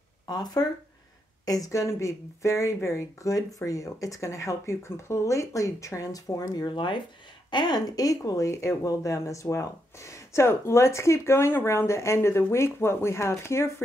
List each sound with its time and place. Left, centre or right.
0.3 s speech: left
7.5 s speech: left